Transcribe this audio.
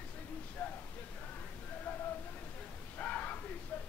Say you shall. Yes, sir. Is that right, Elder Shall be saved.